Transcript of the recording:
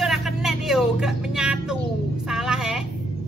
Ora kena yo, gak menyatu. Salah.